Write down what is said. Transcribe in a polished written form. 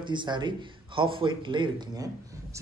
The saree half ஒயிட்டில் இருக்குங்க.